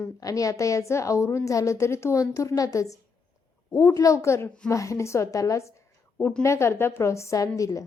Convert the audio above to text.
आणि आता याचं आवरून झालं तरी तू अंथरुणातच. उठ लवकर. मायाने स्वतःलाच उठण्याकरता प्रोत्साहन दिलं.